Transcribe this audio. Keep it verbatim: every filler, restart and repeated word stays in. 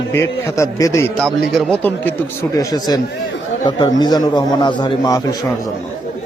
Bed খাতা বেঁধেই তাবলিগের মতন কিন্তু ছুটে এসেছেন ডক্টর মিজানুর রহমান আজহারি মাহফিল শোনার জন্য।